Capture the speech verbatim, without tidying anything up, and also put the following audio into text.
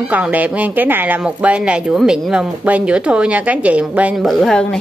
Còn đẹp nha. Cái này là một bên là dũa mịn và một bên dũa thô nha các anh chị, một bên bự hơn này.